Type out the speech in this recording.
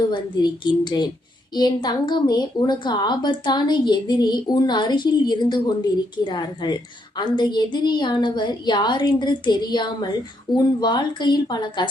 வந்திருக்கின்றேன். என் தங்கமே, உனக்கு ஆபத்தான எதிரி உன் அருகில் இருந்து கொண்டிருக்கிறார்கள். அந்த எதிரியானவர் யாரென்று தெரியாமல் உன் வாழ்க்கையில் பல